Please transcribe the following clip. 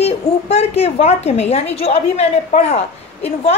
ऊपर के वाक्य में, यानी जो अभी मैंने पढ़ा, इन।